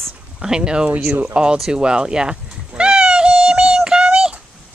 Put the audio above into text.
I know you all too well, yeah. Hi, Mean Commie.